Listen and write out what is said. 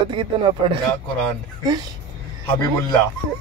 गीता ना पढ़े ना कुरान। हबीबुल्ला।